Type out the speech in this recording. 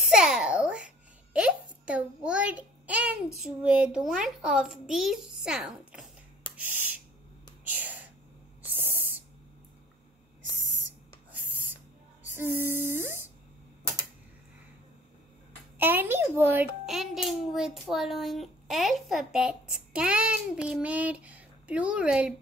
So, if the word ends with one of these sounds, sh, ch, s, s, s, z, any word ending with following alphabets can be made plural.